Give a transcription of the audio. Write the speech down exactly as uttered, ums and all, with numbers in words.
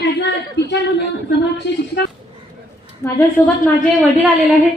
As a teacher म्हणून समक्ष शिक्षिका. माझ्यासोबत माझे वडील आलेले आहेत.